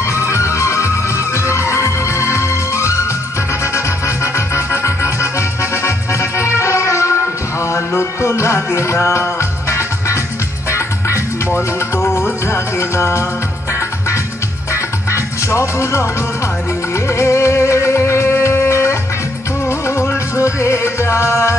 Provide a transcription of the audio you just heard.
ভালো তো লাগে না, মন তো জাগে না, সব রং হারিয়ে ফুল ঝরে যায়।